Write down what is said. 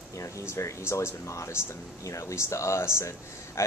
You know, he's always been modest, and, you know, at least to us. And